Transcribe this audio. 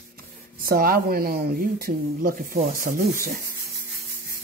So I went on YouTube looking for a solution.